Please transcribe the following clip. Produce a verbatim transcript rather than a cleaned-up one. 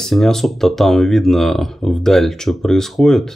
Не особо-то там видно вдаль, что происходит.